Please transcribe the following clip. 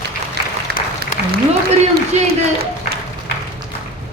எவ்வளோ பெரிய விஷயம் இது.